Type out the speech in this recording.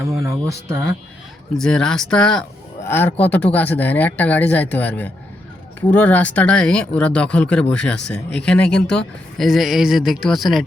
এমন অবস্থা যে রাস্তা আর কতটুকু আছে দেখেন, একটা গাড়ি যাইতে পারবে, পুরো রাস্তাটাই ওরা দখল করে বসে আছে। এখানে কিন্তু এই যে দেখতে পাচ্ছেন।